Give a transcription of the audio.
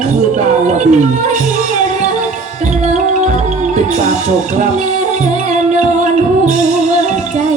คือดาวดี ติดตามชมครับ แน่นอนหัวใจ